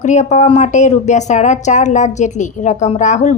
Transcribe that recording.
નોકરી અપાવવા માટે રૂપિયા 4.5 લાખ જેટલી રકમ રાહુલ.